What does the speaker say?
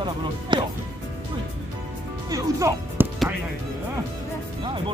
からブロック。はいよ。はいよ、打つぞ。はい、ナイス。はい、ボール。